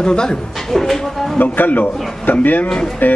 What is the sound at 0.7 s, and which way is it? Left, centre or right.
Speech, centre.